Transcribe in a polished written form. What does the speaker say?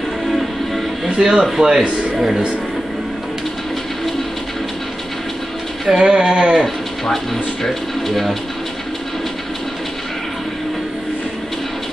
Where's the other place? There it is. Platinum Strip. Yeah.